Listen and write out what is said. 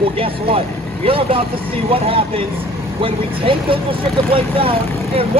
Well, guess what? You're about to see what happens when we take those restrictor plates out and